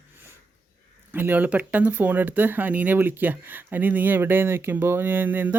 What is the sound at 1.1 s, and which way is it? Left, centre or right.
Speech, right.